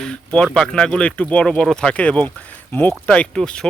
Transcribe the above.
পর পাখনাগুলো একটু বড় বড় থাকে এবং মুখটা একটু ছোট।